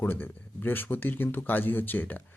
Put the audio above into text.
করে দেবে। বৃহস্পতির কিন্তু কাজই হচ্ছে এটা।